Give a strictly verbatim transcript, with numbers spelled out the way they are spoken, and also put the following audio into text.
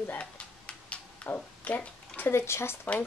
That. Oh, get to the chest length.